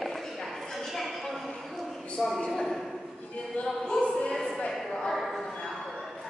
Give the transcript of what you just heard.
You saw me do it. You did little pieces, but you were all over the map with it.